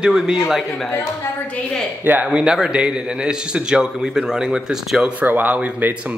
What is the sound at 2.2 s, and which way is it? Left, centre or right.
A man's voice, centre.